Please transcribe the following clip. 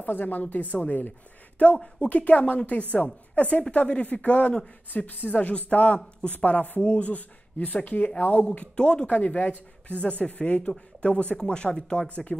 Fazer manutenção nele. Então, o que que é a manutenção? É sempre estar verificando se precisa ajustar os parafusos. Isso aqui é algo que todo canivete precisa ser feito. Então, você com uma chave Torx aqui,